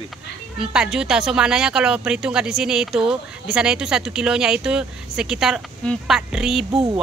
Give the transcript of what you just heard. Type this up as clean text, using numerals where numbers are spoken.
4 juta. So maknanya kalau perhitungan di sini itu, di sana itu 1 kilonya itu sekitar 4.000.